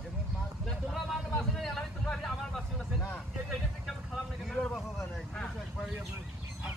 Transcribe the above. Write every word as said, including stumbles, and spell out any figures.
না, তোমরা মাল বাসে না, তোমরা আমার বাসে না। এটা কেমন খারাপ লাগে? দুইবার বাসা যায় না, একবারই আপনার।